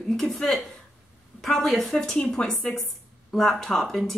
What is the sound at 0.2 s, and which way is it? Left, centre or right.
A woman's voice, centre.